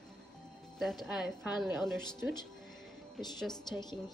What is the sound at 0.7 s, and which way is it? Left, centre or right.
A woman's voice, centre.